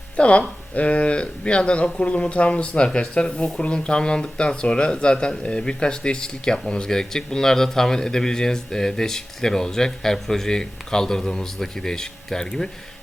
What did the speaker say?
Tamam. Bir yandan o kurulumu tamamlasın arkadaşlar. Bu kurulum tamamlandıktan sonra zaten birkaç değişiklik yapmamız gerekecek. Bunlar da tahmin edebileceğiniz değişiklikler olacak. Her projeyi kaldırdığımızdaki değişiklikler gibi.